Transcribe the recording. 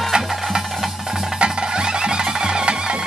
(no speech)